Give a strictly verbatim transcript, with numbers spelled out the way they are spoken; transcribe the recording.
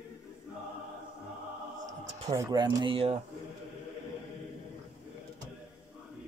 To program the uh,